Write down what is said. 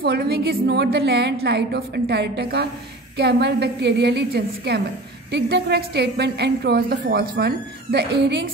Following is not the land light of Antarctica? Camel, bacteria, lichens. Camel. Tick the correct statement and cross the false one. The earrings.